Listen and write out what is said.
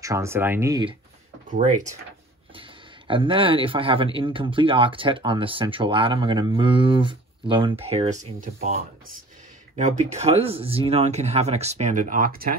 Electrons that I need. Great. And then if I have an incomplete octet on the central atom, I'm going to move lone pairs into bonds. Now, because xenon can have an expanded octet,